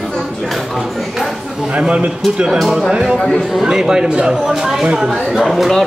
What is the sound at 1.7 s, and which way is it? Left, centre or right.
Speech, right.